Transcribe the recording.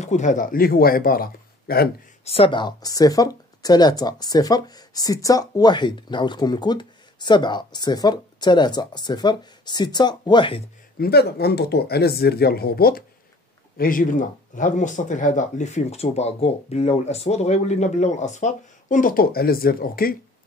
الكود هذا اللي هو عبارة عن 703061. نعاود لكم الكود 703061. من بعد غنضغطوا على الزر ديال الهبوط، غيجيب لنا هذا المستطيل هذا اللي فيه مكتوبة go باللون الأسود وغيولي لنا باللون الأصفر، ونضغطوا على الزر OK.